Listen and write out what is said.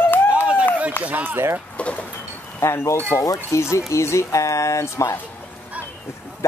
Put your hands there and roll forward. Easy, easy, and smile.